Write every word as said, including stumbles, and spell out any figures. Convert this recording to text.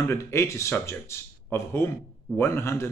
Eighty subjects, of whom one hundred.